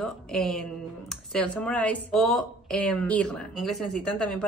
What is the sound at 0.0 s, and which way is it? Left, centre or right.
Speech, centre.